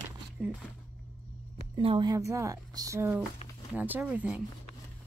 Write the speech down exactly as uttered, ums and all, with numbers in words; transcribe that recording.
Now we have that. So that's everything.